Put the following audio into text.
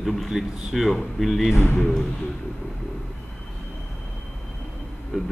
Double-clic sur une ligne de